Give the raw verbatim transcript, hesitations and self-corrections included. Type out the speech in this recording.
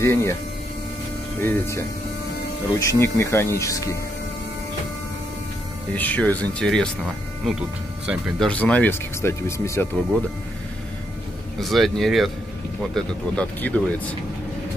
Сиденье. Видите, ручник механический. Еще из интересного. Ну, тут, сами понимаете, даже занавески, кстати, восьмидесятого года. Задний ряд вот этот вот откидывается.